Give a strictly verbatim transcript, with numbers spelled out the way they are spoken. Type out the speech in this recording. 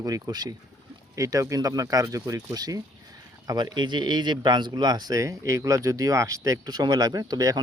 কষি, এটাও কিন্তু আপনার কার্যকরী কষি। আবার এই যে এই যে ব্রাঞ্চগুলো আছে, এইগুলো যদিও আসতে একটু সময় লাগবে, তবে এখন।